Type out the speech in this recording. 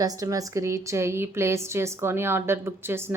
కస్టమర్స్కి రీచ్ అయ్యి ప్లేస్ చేసుకొని ఆర్డర్ బుక్ చేసిన.